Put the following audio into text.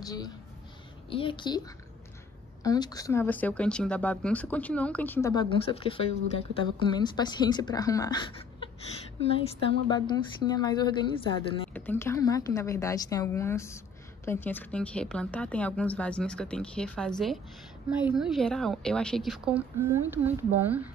E aqui, onde costumava ser o cantinho da bagunça, continuou um cantinho da bagunça, porque foi o lugar que eu tava com menos paciência pra arrumar. Mas tá uma baguncinha mais organizada, né? Eu tenho que arrumar aqui, na verdade, tem algumas plantinhas que eu tenho que replantar, tem alguns vasinhos que eu tenho que refazer. Mas, no geral, eu achei que ficou muito, muito bom.